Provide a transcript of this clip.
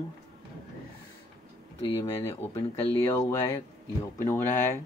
तो ये मैंने ओपन कर लिया हुआ है, ये ओपन हो रहा है।